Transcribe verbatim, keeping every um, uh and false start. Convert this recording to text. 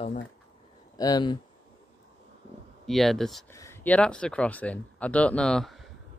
Down there. Um, yeah, there's, yeah, that's the crossing. I don't know.